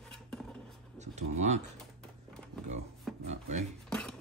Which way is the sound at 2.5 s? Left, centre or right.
Centre.